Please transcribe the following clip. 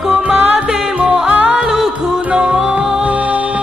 こまでも歩くの。